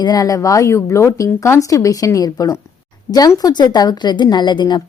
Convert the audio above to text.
இதனால வாயு, floating, constipation ஏற்படும். Junk ஃபுட்ஸை தவிர்க்கிறது நல்லதுங்க.